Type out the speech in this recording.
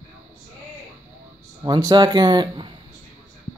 1 second.